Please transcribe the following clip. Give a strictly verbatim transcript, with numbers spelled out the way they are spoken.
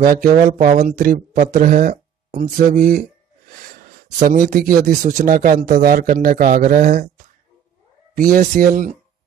वह केवल पावंत्री पत्र है। उनसे भी समिति की अधिसूचना का इंतजार करने का आग्रह है। P A C L.